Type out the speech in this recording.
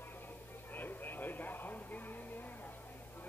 They back home again in Indiana.